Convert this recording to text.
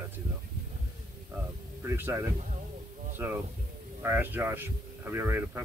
Betsy though. Pretty excited. So I asked Josh, have you ever ate a